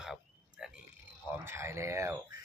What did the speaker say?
ครับ อันนี้พร้อมใช้แล้ว